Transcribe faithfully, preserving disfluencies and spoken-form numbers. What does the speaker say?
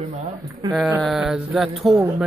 Uh, that whole.